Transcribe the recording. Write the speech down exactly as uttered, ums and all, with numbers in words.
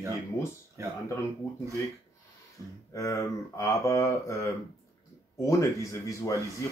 Ja. Gehen muss, einen Ja. anderen guten Weg. Mhm. Ähm, aber ähm, ohne diese Visualisierung.